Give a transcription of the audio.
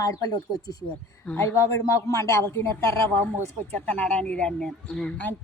మాడిపల్లి వచ్చేసేవారు. అయ్య బాబు మాకు మండ ఎవరు తినేస్తారా బాబు మోసుకొచ్చేస్తున్నాడా అని దాన్ని నేను.